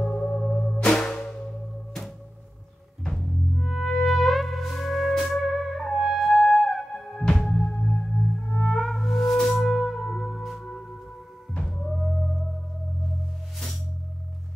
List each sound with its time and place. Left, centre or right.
0.0 s music: centre
0.7 s music: centre
3.1 s music: centre